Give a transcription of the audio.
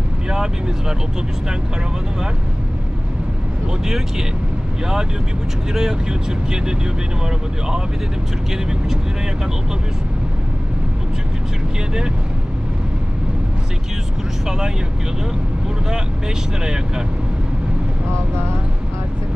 Bir abimiz var, otobüsten karavanı var. O diyor ki ya diyor 1,5 lira yakıyor Türkiye'de diyor benim araba diyor. Abi dedim, Türkiye'de 1,5 lira yakan otobüs bu, çünkü Türkiye'de 800 kuruş falan yakıyordu. Burada 5 lira yakar. Vallahi artık.